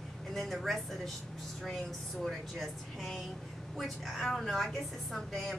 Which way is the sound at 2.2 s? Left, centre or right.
Centre.